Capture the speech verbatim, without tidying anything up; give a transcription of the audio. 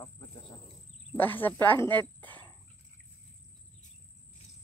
Bahasa planet.